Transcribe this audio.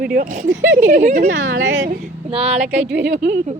Video. ഇത് നാളെ ആയിട്ട് വരും.